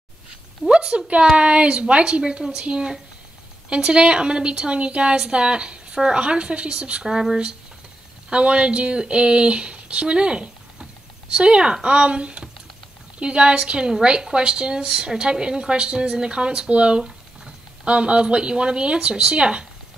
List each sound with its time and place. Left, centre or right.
0.7 s a woman's voice: right